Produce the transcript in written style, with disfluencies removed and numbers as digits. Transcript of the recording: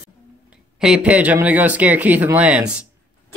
Hey, Pidge, I'm gonna go scare Keith and Lance.